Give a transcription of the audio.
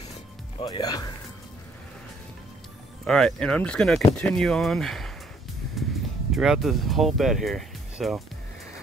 Oh yeah. All right, and I'm just gonna continue on throughout the whole bed here. So.